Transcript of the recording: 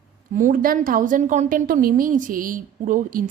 More than 1000 content তো নেমেইছে এই পুরো।